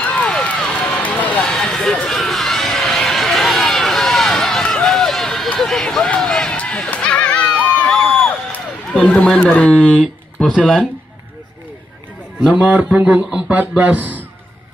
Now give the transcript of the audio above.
Teman-teman dari Poselan, nomor punggung 14.